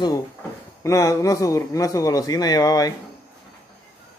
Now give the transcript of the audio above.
Una su golosina llevaba ahí.